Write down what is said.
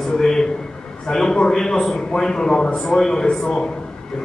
De él. Salió corriendo a su encuentro, lo abrazó y lo besó.